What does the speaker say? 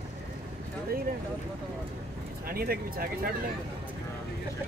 आसानी तक बिछा के छड़ लें।